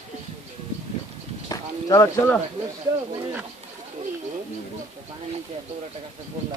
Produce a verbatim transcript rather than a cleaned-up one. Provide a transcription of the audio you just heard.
চলো চলো, let's go, man. পানির নিচে এত বড় একটা গাছে পড়লে।